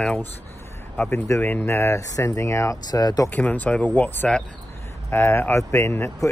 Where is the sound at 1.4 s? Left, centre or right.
Left.